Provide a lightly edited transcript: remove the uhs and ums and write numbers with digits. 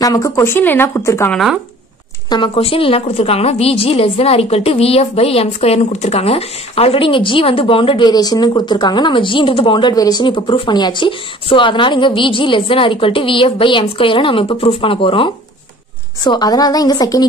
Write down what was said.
நமக்கு கொஸ்டின்ல என்ன கொடுத்துருக்காங்கன்னா VG less than or equal to VF by M ஸ்கொயர்னு கொடுத்துருக்காங்க. ஆல்ரெடி இங்க G வந்து பவுண்டட் வேரியேஷன் கொடுத்துருக்காங்க. நம்ம Gன்றது பவுண்டட் வேரியேஷன் இப்போ ப்ரூஃப் பண்ணியாச்சு. ஸோ அதனால இங்க VG less than or equal to VF by M square நம்ம இப்போ ப்ரூஃப் பண்ண போறோம். ஸோ அதனால தான் இங்க செகண்ட்.